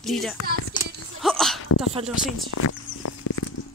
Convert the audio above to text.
Lige der. Der faldt også en til.